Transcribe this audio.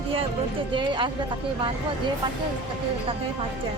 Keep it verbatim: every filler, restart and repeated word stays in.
দিয়ে বলছে যে আসবে তাকেই মারবো, যে পাচ্ছে তাকে তাকেই মারছে।